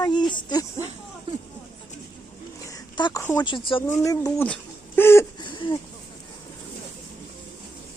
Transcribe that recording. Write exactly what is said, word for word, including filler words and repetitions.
Їсти. Так хочеться, ну не буду.